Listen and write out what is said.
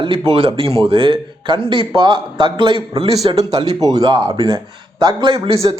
தள்ளி போகுது அப்படிங்கும்போது கண்டிப்பாக தக் லைஃப் ரிலீஸ் டேட்டும் தள்ளி போகுதா அப்படின்னு. தக் life release date.